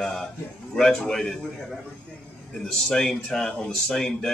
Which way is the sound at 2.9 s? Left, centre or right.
Centre.